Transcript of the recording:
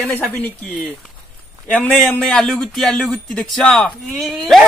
এনে চাবি নেকি? এমনি এমনি আলু গুটি আলু গুটি দেখছ?